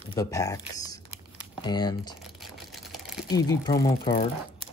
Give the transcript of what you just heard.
The packs and the Eevee promo card.